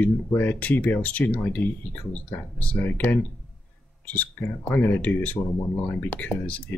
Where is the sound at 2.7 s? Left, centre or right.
Left.